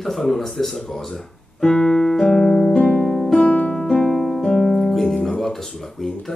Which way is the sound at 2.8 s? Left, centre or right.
Centre.